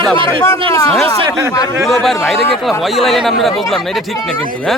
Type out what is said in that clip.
হ্যাঁ, দুলাভাইয়ের বাইরে গিয়ে একলা হওয়াই লাগলেন আপনারা, বুঝলাম না, এটা ঠিক না কিন্তু। হ্যাঁ।